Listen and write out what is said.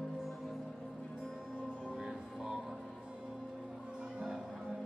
梅艷芳啊。